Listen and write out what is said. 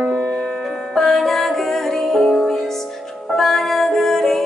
Rupanya gerimis, rupanya gerimis.